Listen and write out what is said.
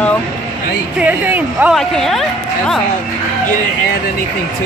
No, you can't. Fair game. Oh, I can't? That's all. You didn't add anything to